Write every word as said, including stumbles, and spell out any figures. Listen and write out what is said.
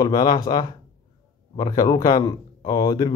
Meelahaas ah. Marka dhulkan oo derbi.